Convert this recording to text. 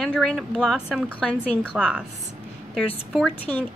Mandarin Blossom Cleansing Cloths. There's 14